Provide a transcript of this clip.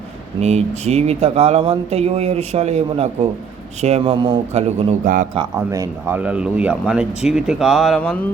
నీ జీవిత కాలమంతయు యెరూషలేమునకు క్షేమము కలుగునుగాక. ఆమేన్. హల్లెలూయా. మన జీవిత కాలమంతా.